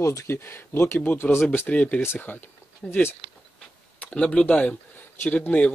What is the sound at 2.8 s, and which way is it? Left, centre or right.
Speech, centre.